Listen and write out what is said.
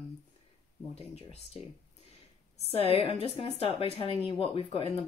more dangerous too. So I'm just going to start by telling you what we've got in the